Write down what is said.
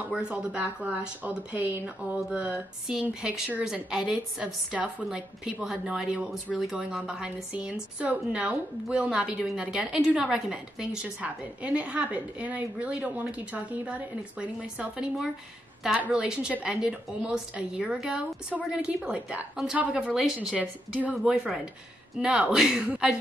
Worth all the backlash, all the pain, all the seeing pictures and edits of stuff when like people had no idea what was really going on behind the scenes. So no, will not be doing that again, and do not recommend. Things just happen, and it happened, and I really don't want to keep talking about it and explaining myself anymore. That relationship ended almost a year ago, so we're gonna keep it like that. On the topic of relationships, do you have a boyfriend? No. I